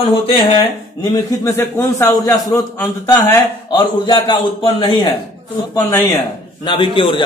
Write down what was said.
होते हैं। निम्नलिखित में से कौन सा ऊर्जा स्रोत अंततः है और ऊर्जा का उत्पन्न नहीं है? उत्पन्न नहीं है नाभिकीय ऊर्जा।